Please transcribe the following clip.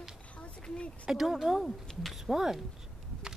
How is it gonna explode? I don't know. Just watch.